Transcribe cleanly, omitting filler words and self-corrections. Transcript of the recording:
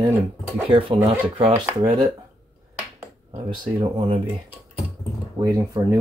In and be careful not to cross thread it. Obviously you don't want to be waiting for a new